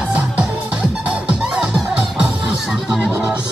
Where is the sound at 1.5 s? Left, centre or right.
Centre.